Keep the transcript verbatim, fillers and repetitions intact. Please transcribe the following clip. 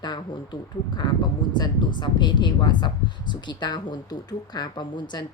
ตาโหนตุทุกขาปมุญจันตุสัพเพเทวาสัพสุขิตาโหนตุทุกขาปมุญจัน